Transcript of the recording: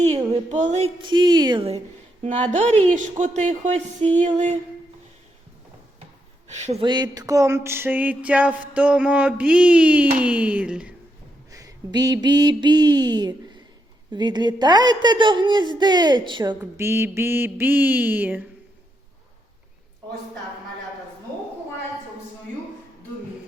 Полетіли, на доріжку тихо сіли. Швидко мчить автомобіль. Бі-бі-бі. Відлітайте до гніздечок. Бі-бі-бі. Ось так малята знову ховаються у свою домівку.